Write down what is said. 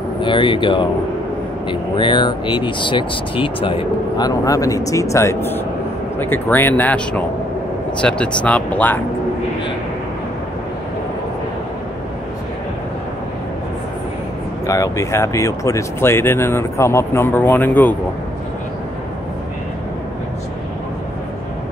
There you go. A rare 86 T-Type. I don't have any T-Types. It's like a Grand National, except it's not black. Guy will be happy he'll put his plate in and it'll come up number one in Google.